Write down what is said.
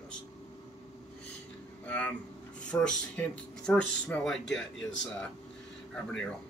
First smell I get is habanero.